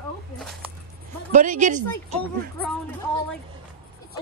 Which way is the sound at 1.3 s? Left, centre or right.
Centre.